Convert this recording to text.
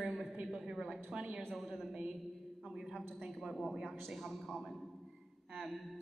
Room with people who were like 20 years older than me, and we would have to think about what we actually have in common.